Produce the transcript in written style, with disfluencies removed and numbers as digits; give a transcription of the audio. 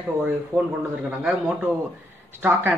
இப்போ ஒரு ஃபோன் கொண்டு வந்திருக்காங்க, மோட்டோ ஸ்டாக்.